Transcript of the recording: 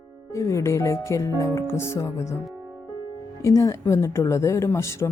ഈ വീഡിയോയിലേക്ക് എല്ലാവർക്കും സ്വാഗതം. ഇന്ന് വന്നിട്ടുള്ളത് ഒരു മഷ്റൂം.